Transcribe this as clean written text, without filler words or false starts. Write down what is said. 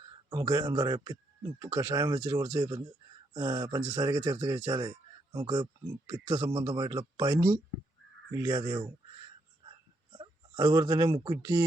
നമുക്ക് എന്താ പറയുക, കഷായം വെച്ചിട്ട് കുറച്ച് പഞ്ചസാരയൊക്കെ ചേർത്ത് കഴിച്ചാൽ നമുക്ക് പിത്തസംബന്ധമായിട്ടുള്ള പനി ഇല്ലാതെയാവും. അതുപോലെ തന്നെ മുക്കുറ്റി.